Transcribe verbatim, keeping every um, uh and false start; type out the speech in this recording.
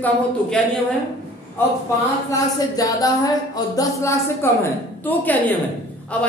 कम हो तो क्या नियम है, और पांच लाख से ज्यादा है और दस लाख से कम है तो क्या नियम है। अब।